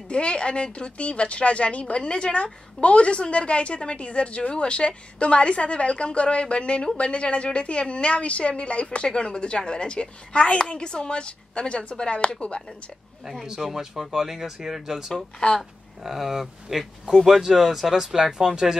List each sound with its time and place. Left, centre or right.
0.1 s speech: left
13.2 s speech: centre